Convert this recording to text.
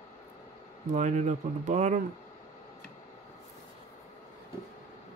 Line it up on the bottom.